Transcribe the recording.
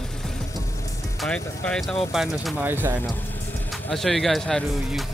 Pakita ko paano sumakay sa ano. I'll show you guys how to use.